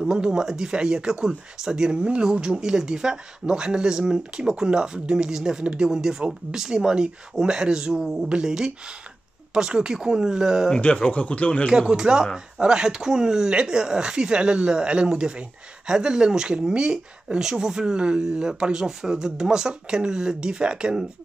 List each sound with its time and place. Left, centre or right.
0.0 s speech: centre
10.8 s speech: left
11.9 s speech: centre